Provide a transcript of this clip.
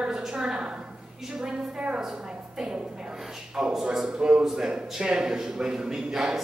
Was a turn on. You should blame the pharaohs for my failed marriage. Oh, so I suppose that Chad here should blame the Ming Dynasty.